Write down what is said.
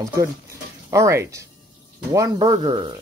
Good. All right. One burger.